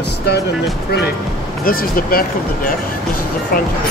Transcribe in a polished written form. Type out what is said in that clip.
Stud and the acrylic. This is the back of the dash, this is the front of the